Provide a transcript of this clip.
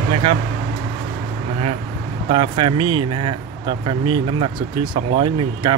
นะครับ นะฮะตาแฟมี่นะฮะตาแฟมี่น้ำหนักสุทธิ201 กรัม